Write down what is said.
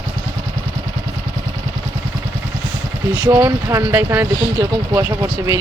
ভীষণ ঠান্ডা এখানে, দেখুন কিরকম কুয়াশা পড়ছে।